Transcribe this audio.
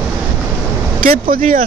¿Qué podría